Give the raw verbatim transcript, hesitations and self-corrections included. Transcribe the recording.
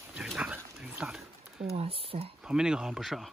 这是大的，这是大的。哇塞！旁边那个好像不是啊。